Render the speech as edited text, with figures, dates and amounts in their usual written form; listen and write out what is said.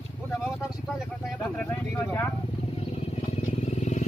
Udah bawa taruh situ aja keretanya dulu. Keretanya situ aja.